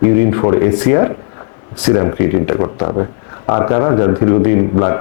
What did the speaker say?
Urine for ACR, serum ক্রিয়েটিনটা করতে হবে। আর কারা, যারা দীর্ঘদিন ব্লাড